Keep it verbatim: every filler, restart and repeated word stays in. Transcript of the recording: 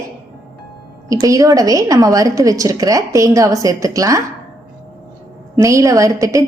இப்போ இதோடவே நம்ம வறுத்து வச்சிருக்கிற தேங்காவை சேர்த்துக்கலாம். நெய்யில் வறுத்துட்டு.